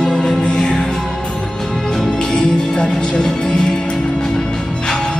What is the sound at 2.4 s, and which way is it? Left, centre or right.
Music, centre.